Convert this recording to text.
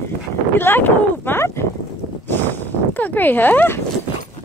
You like an old man? Got grey hair.